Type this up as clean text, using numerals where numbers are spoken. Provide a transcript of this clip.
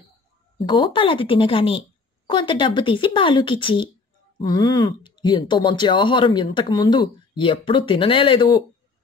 గోపాల్ అది తినగానే కొంత డబ్బు తీసి బాలుకిచ్చి, ఎంతో మంచి ఆహారం ఇంతకు ముందు ఎప్పుడూ తిననేలేదు.